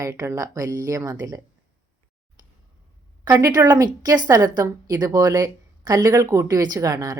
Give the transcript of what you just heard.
ആയിട്ടുള്ള വലിയ മതിൽ. കണ്ടിട്ടുള്ള മിക്ക സ്ഥലത്തും ഇതുപോലെ കല്ലുകൾ കൂട്ടിവെച്ച് കാണാറുണ്ട്.